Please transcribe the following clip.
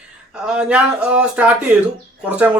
ഞാൻ സ്റ്റാർട്ട് ചെയ്തു. കുറച്ചങ്ങോട്ട്.